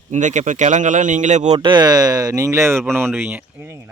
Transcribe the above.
இந்த இப்போ கிழங்கெல்லாம் நீங்களே போட்டு நீங்களே விற்பனை பண்ணுவீங்க? இல்லைங்க.